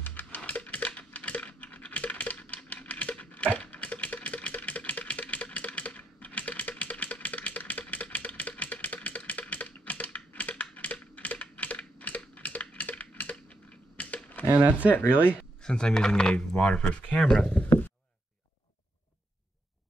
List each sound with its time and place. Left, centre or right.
0.0 s music: left
0.5 s coin: left
3.5 s typewriter: left
8.8 s typing: left
13.9 s computer keyboard: left
14.9 s speech: left
15.6 s speech: centre
16.8 s speech: left
17.2 s speech: centre